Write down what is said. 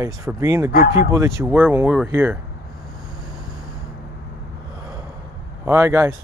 For being the good people that you were when we were here. All right, guys.